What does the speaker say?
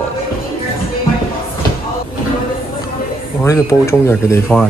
我呢度煲中藥嘅地方啊。